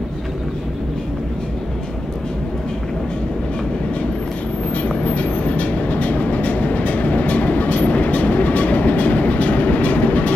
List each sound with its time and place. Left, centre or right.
4.8 s vehicle: left